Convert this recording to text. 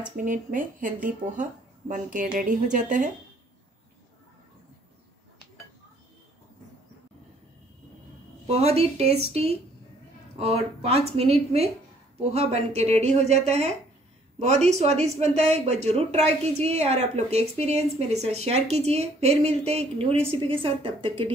5 minute में healthy poha बन के रेडी हो जाता है। बहुत ही टेस्टी और 5 मिनट में पोहा बन के रेडी हो जाता है। बहुत ही स्वादिष्ट बनता है। एक बार ज़रूर ट्राई कीजिए और आप लोग के एक्सपीरियंस मेरे साथ शेयर कीजिए। फिर मिलते हैं एक न्यू रेसिपी के साथ, तब तक के लिए।